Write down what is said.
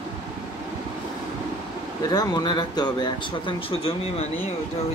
এটা মনে রাখতে হবে, 1% জমি মানে ওইটা।